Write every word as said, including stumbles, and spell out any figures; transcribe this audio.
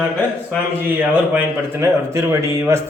சுவாமிஜி அவர் பயன்படுத்தின ஒரு திருவடி வஸ்திரம்.